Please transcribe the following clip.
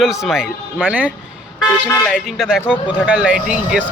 Smile, মানে পেছনে লাইটিংটা দেখো, কোথাকার লাইটিং গেস।